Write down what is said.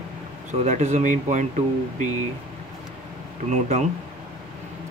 So that is the main point to note down.